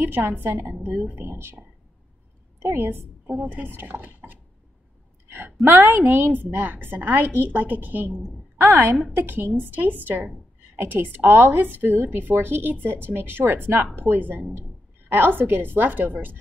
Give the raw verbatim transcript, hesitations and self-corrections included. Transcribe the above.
Johnson and Lou Fancher. There he is, little taster. My name's Max, and I eat like a king. I'm the king's taster. I taste all his food before he eats it to make sure it's not poisoned. I also get his leftovers.